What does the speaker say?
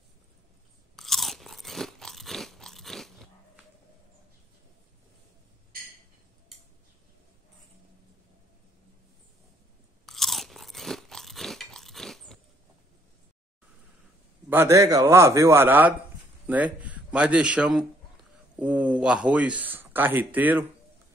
Badega, lavei o arado, né? Mas deixamos o arroz carreteiro.